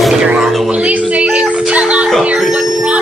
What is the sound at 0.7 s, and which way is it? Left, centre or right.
Speech, right.